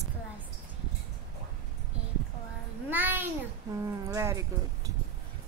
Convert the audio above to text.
Plus 3 equal 9. Very good.